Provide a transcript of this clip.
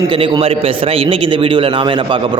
கன்னியாகுமரி பேசுகிறேன். இன்றைக்கி இந்த வீடியோவில் நாம் என்ன பார்க்க போகிறோம்?